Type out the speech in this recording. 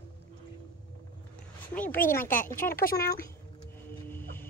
Why are you breathing like that? You trying to push one out?